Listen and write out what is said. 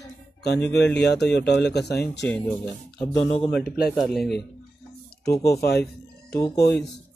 Conjugate लिया तो Yotta वाले का साइन चेंज हो गया। अब दोनों को मल्टीप्लाई कर लेंगे, 2 को 5, 2 को।